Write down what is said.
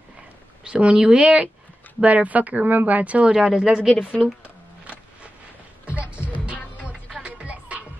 So when you hear it, better fucking remember I told y'all this. Let's get it, Flu.